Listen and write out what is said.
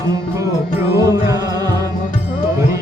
মুখ প্রণাম।